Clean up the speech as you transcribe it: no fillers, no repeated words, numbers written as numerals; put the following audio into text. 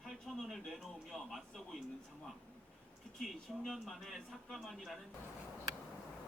8,000원을 내놓으며 맞서고 있는 상황. 특히 10년 만에 삭감안이라는.